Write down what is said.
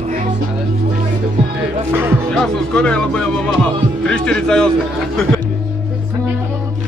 Ja som skorej, lebo ja mám váha 3,48.